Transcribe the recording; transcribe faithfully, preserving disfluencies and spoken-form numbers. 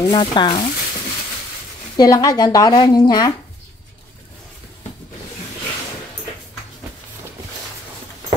Nó táo. Vậy là cái trận đó đây nhá.